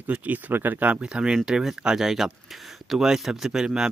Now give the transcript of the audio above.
कुछ इस प्रकार का आपके सामने इंटरफेस आ जाएगा। तो गाइस सबसे पहले मैं।